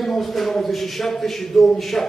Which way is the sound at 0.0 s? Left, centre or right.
Centre.